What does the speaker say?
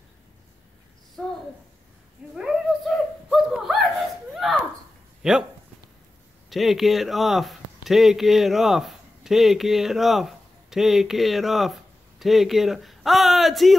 So, you ready to see what's behind this mask? Yep. Take it off. Take it off. Take it off. Take it off. Take it off. Ah, it's